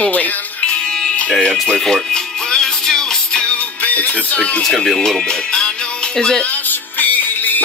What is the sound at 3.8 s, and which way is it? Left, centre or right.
Music, left.